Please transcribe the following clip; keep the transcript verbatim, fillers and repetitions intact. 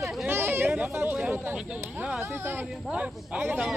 No, así estamos bien. Así estamos.